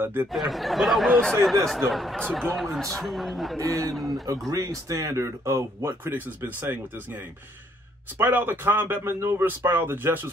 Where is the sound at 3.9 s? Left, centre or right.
Centre.